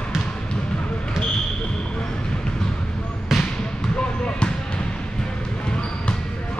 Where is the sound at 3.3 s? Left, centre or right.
Centre.